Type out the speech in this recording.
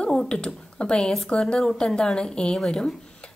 Root 2. അപ്പോൾ A സ്ക്വയറിന്റെ root എന്താണ്? എ വരും.